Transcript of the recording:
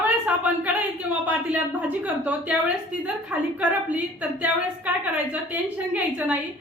ज्यावेळेस आपण कढईत किंवा पातेल्यात भाजी करतो त्यावेळेस ती जर खाली करपली तर त्यावेळेस काय करायचं, टेन्शन घ्यायचं नाही.